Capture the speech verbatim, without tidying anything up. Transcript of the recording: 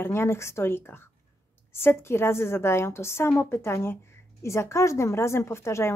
Kawiarnianych stolikach. Setki razy zadają to samo pytanie i za każdym razem powtarzają.